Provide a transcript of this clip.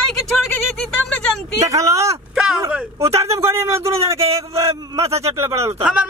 के छोड़ के जेती तब न जानती। देखलो का हो गइल? उतार देब गाड़ी में दोनों जन के एक माथा चटले पड़ल। हमर।